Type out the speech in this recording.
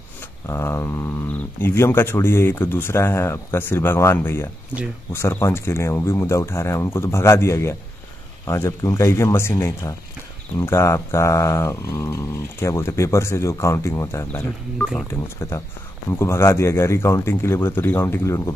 EVM का छोड़िए, एक दूसरा है आपका श्री भगवान भैया जी, वो सरपंच के लिए, वो भी मुद्दा उठा रहे हैं, उनको तो भगा दिया गया, जबकि उनका ईवीएम मशीन नहीं था। उनका आपका क्या बोलते हैं, पेपर से जो काउंटिंग होता है, बैलेट काउंटिंग, उस पर था, उनको भगा दिया गया। रिकाउंटिंग के लिए बोले तो रिकाउंटिंग के लिए उनको।